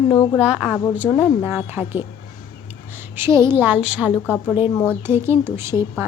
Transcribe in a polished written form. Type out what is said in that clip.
নোংরা আবর্জনা না থাকে। সেই লাল শালু কাপড়ের মধ্যে কিন্তু সেই।